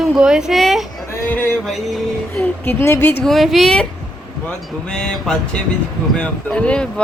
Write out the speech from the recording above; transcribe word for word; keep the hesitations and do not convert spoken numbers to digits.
तुम गोवे से? अरे भाई. कितने बीच घूमे फिर? बहुत घूमे, पाँच छह बीच घूमे हम तो. अरे.